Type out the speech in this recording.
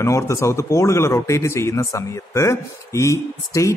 north south പോളുകൾ rotate ചെയ്യുന്ന സമയത്ത് ഈ സ്റ്റേറ്റ്